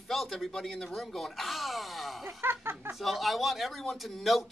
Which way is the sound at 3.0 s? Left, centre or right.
Centre.